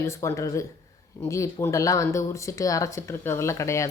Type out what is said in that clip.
Use பண்ணுறது. இஞ்சி பூண்டெல்லாம் வந்து உரிச்சிட்டு அரைச்சிட்டு இருக்கிறதெல்லாம் கிடையாது.